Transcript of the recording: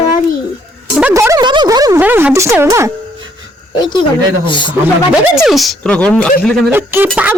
এবার গরম বাবা, গরম গরম, হাত দিস না বাবা। এই কি? এটাই দেখো। দেখেছিস? তোরা গরম হাত দিলে কেন রে? কি?